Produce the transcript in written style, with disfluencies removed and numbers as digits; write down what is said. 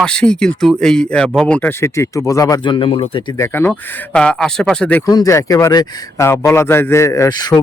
পাশেই কিন্তু এই ভবনটা, সেটি একটু বোঝাবার জন্য মূলত এটি দেখানো। আশেপাশে দেখুন যে একেবারে বলা যায় যে।